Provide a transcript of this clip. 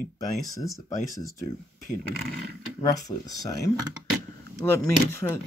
Bases. The bases do appear to be roughly the same. Let me